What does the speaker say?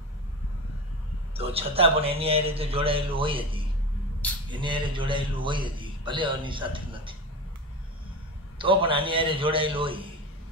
તો છતાં પણ એની હારે તો જોડાયેલું હોય જ, એની હારે જોડાયેલું હોય જ, ભલે આની સાથે નથી તો પણ આની હારે જોડાયેલું હોય.